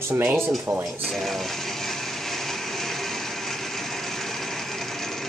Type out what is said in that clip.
Exclamation point, so.